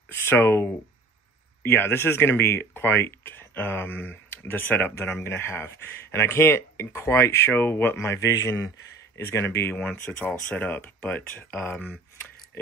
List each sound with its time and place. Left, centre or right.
0.1 s speech: left
4.9 s speech: left
8.0 s speech: left
10.2 s speech: left